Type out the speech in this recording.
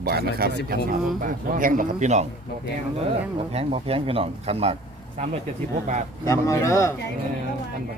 บาทนะครับ บ่แพงดอกครับพี่น้อง บ่แพงเด้อ บ่แพงบ่แพงพี่น้องขันหมาก 376 บาท จำมาเด้อ เออ